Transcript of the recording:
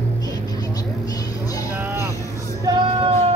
Stop! Stop!